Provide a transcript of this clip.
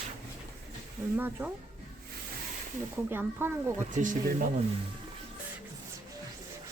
얼마죠? 근데 거기 안 파는 것 같은데. 171만 원이네.